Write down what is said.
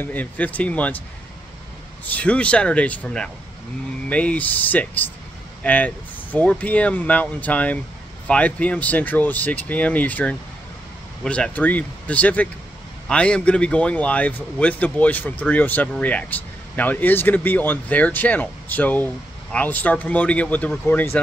In 15 months, 2 Saturdays from now, May 6th at 4 p.m. Mountain Time, 5 p.m. Central, 6 p.m. Eastern. What is that, 3 Pacific? I am going to be going live with the boys from 307 Reacts. Now, it is going to be on their channel, so I'll start promoting it with the recordings that